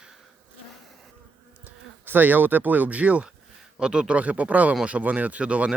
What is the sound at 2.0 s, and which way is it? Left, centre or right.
Speech, right.